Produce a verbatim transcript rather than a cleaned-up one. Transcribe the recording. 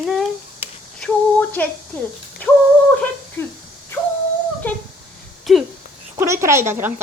초제트, 초제트, 초제트. 스크루트라이더.